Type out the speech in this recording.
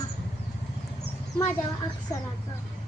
माझ्या अक्षराचं.